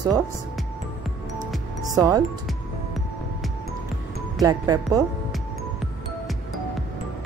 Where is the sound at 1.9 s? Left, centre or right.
Centre.